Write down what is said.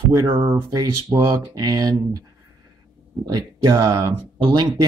Twitter, Facebook, and like a LinkedIn.